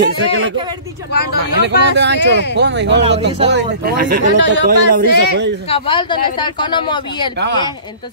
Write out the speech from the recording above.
Cuando yo cómo te ancho los conos y solo lo tocó. Cuando yo pasé, cabal, donde está el cono moví el pie. Entonces.